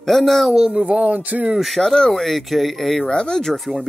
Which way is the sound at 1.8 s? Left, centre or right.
Centre.